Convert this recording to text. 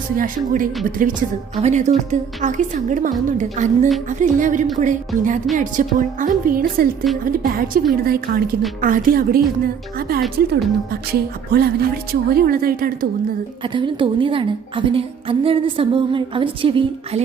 സുയാഷും കൂടെ ഉപദ്രവിച്ചത്. അവൻ അതോർത്ത് ആകെ സങ്കടമാവുന്നുണ്ട്. അന്ന് അവരെല്ലാവരും കൂടെ നിനാദിനെ അടിച്ചപ്പോൾ അവൻ വീണ സ്ഥലത്ത് അവന്റെ ബാഡ്ജ് വീണതായി കാണിക്കുന്നു. ആദ്യം അവിടെ ഇരുന്ന് ആ ബാഡ്ജിൽ തൊടുന്നു. പക്ഷേ അപ്പോൾ അവന് അവിടെ ചോരയുള്ളതായിട്ടാണ് തോന്നുന്നത്. അതവന് തോന്നിയതാണ്. അവന് അന്ന് നടന്ന സംഭവങ്ങൾ അവന്റെ ചെവിയിൽ അല.